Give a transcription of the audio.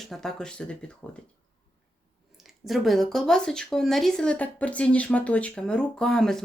Також сюди підходить. Зробили колбасочку, нарізали так порційні шматочками, руками.